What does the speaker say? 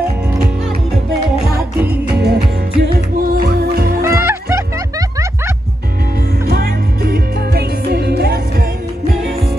I need a bad idea, just one. Heart keep racing, let's make.